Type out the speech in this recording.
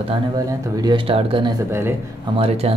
बताने वाले हैं। तो वीडियो स्टार्ट करने से पहले हमारे चैनल।